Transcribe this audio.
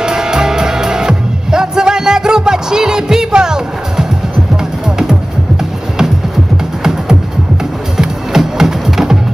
Танцевальная группа Chili People.